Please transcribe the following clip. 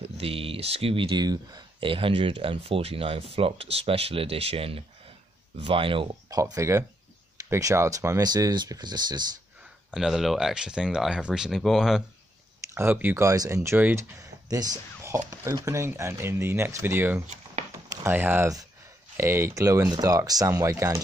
The Scooby-Doo 149 Flocked Special Edition vinyl pop figure. Big shout out to my missus, because this is another little extra thing that I have recently bought her. I hope you guys enjoyed this pop opening, and in the next video I have a glow-in-the-dark Samwise.